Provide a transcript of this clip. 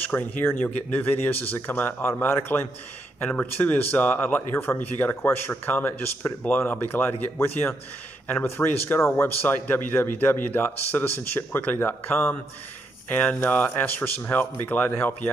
Screen here, and you'll get new videos as they come out automatically. And number two is I'd like to hear from you. If you got a question or comment, just put it below and I'll be glad to get with you. And number three is go to our website, www.citizenshipquickly.com, and ask for some help and be glad to help you.